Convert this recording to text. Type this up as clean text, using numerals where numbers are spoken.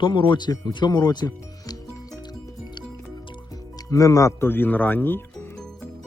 Тому році, у цьому році. Не надто він ранній.